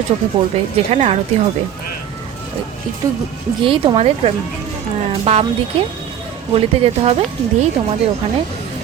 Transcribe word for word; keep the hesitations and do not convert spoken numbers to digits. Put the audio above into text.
চোখে পড়বে যেখানে আরতি হবে। একটু গিয়েই তোমাদের বাম দিকে গলিতে যেতে হবে, দিয়েই তোমাদের ওখানে।